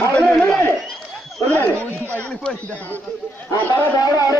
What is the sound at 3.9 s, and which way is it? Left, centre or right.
Speech, left.